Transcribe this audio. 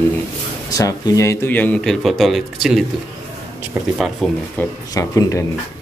Sabunnya itu yang model botol kecil itu seperti parfum ya, buat sabun dan.